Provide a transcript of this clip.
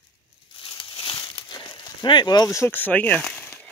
All right, well, this looks like, yeah,